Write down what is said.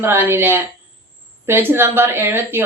ഇമ്രാനിലെ page number 70.